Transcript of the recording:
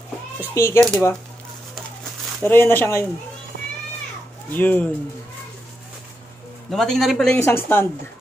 Sa speaker, di ba? Pero yun na siya ngayon. Yun. Dumating na rin pala yung isang stand.